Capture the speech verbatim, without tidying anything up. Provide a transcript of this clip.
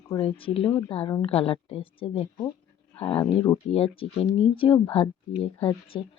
করেছিল, দারুণ কালারটা এসছে দেখো। আর আমি রুটি আর চিকেন নিয়েছি, ও ভাত দিয়ে খাচ্ছে।